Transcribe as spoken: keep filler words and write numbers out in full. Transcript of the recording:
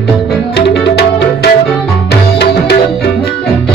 (no speech)